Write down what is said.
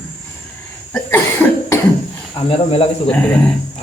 আমি আরো মেলা কিছু করতে পারি।